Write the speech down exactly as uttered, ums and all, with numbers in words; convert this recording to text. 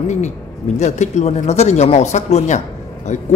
Mình rất là thích luôn, nó rất là nhiều màu sắc luôn nhỉ. Đấy,